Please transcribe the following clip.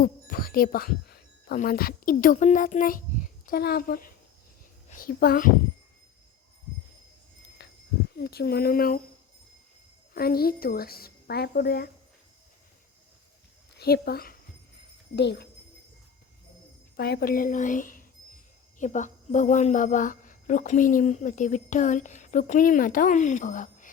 ते पा पा, माझा हात इथं पण जात नाही. चला आपण ही पा आमची मनोम्याव आणि ही तुळस, पाया पडूया. हे पा देव, पाया पडलेलो आहे. हे पा भगवान बाबा, रुक्मिणी माते विठ्ठल, रुक्मिणी माता, वामन बाबा.